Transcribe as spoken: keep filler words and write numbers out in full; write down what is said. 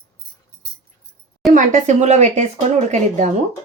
మంట సిమ్ములో పెట్టేసుకొని ఉడకనిద్దాము.